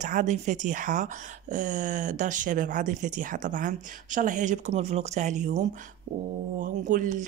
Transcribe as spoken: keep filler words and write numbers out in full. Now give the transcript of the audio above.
عظيم فتيحة، آه، دار الشباب عظيم فتيحة. طبعا ان شاء الله يعجبكم ال vlog تاع اليوم، ونقول.